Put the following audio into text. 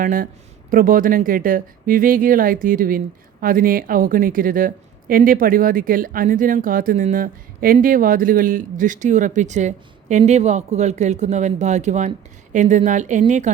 പ്രബോധനം കേട്ട് വിവേകികളായി തീരുവിൻ, അതിനെ അവഗണിക്കരുത്. എന്റെ പടിവാതിക്കൽ അനുദിനം കാത്തുനിന്ന് എന്റെ വാതിലുകളിൽ ദൃഷ്ടിയുറപ്പിച്ച് എന്റെ വാക്കുകൾ കേൾക്കുന്നവൻ ഭാഗ്യവാൻ. എന്തെന്നാൽ എന്നെ.